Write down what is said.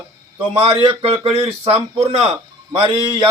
तो मार एक कळकळी संपूर्ण मारी।